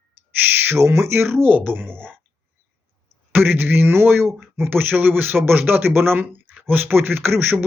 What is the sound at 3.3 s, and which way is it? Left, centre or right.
Speech, right.